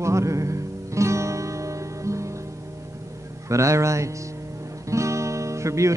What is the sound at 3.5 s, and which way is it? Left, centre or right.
Speech, right.